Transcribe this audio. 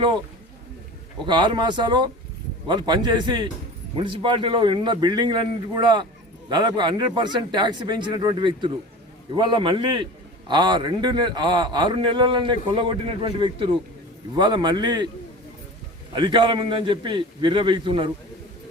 ఒక 6 మాసాలు వాళ్ళు పనిచేసి మున్సిపాలిటీలో ఉన్న బిల్డింగ్లన్నింటి కూడా దాదాపు 100% ట్యాక్స్ పెంచినటువంటి వ్యక్తులు ఇవాళ మళ్ళీ ఆ 6 నెలలనే కొల్లగొట్టినటువంటి వ్యక్తులు ఇవాళ మళ్ళీ అధికారం ఉందని చెప్పి విర్రవీగుతున్నారు.